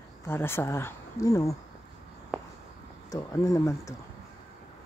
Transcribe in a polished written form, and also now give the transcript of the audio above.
Para sa, to, ano naman to?